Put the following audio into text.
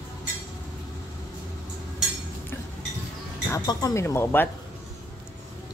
Apa kok minum obat?